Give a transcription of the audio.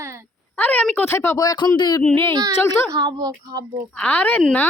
আরে আমি কোথায় পাবো এখন নেই, চল তো। খাবো খাবো। আরে না।